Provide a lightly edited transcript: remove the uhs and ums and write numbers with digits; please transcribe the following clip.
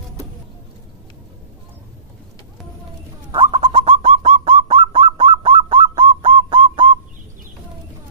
(no speech)